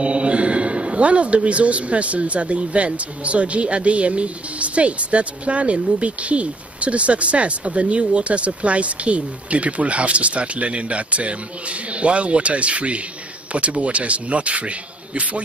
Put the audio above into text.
One of the resource persons at the event, Soji Adeyemi, states that planning will be key to the success of the new water supply scheme. The people have to start learning that while water is free, potable water is not free. Before